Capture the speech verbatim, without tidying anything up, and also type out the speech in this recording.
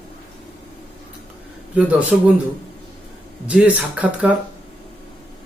প্রিয় দর্শক বন্ধু, যে সাক্ষাৎকার।